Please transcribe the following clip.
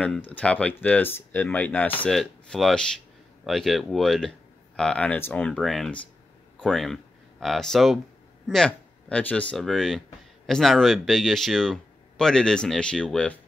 On the top like this, it might not sit flush like it would on its own brand's aquarium. So yeah, that's just a very, it's not really a big issue, but it is an issue with